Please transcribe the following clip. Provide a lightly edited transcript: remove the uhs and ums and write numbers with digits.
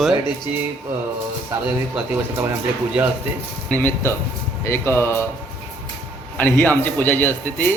सोसायटीची सार्वजनिक प्रतिवर्षाप्रमाणे आमची पूजा असते निमित्त एक आणि ही आमची पूजा जी असते ती.